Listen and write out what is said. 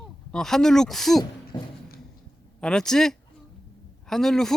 하늘로 훅. 알았지? 하늘로 훅.